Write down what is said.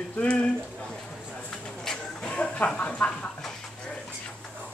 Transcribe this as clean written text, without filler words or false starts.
Three.